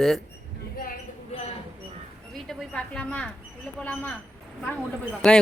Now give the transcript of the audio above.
வீட்டை போய் பார்க்கலாமா? உள்ளே போகலாமா? வாங்க, உள்ளே போய் பார்க்கலாம்.